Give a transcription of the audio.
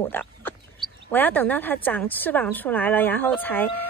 的。我要等到它长翅膀出来了，然后才。